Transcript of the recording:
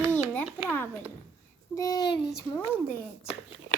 Ні, неправильно. 9, молодець.